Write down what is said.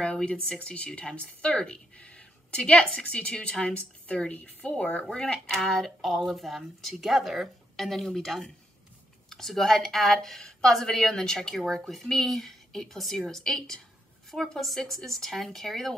We did 62 times 30. To get 62 times 34, we're going to add all of them together, and then you'll be done. So go ahead and add, pause the video, and then check your work with me. 8 plus 0 is 8. 4 plus 6 is 10. Carry the